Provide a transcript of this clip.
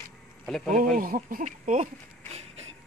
Pale, pale, pale.